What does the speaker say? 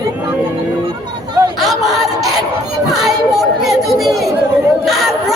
আমার একটি ভাই বোনকে যদি আর।